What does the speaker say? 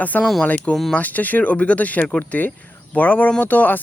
আসসালামু আলাইকুম। মাছ চাষের অভিজ্ঞতা শেয়ার করতে বরাবর মতো।